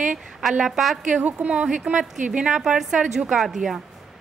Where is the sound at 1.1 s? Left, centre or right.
Right; by 3.8 s centre.